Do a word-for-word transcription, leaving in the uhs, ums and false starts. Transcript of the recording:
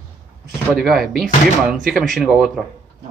Vocês podem ver, ó, é bem firme, ó, não fica mexendo igual a outra, ó.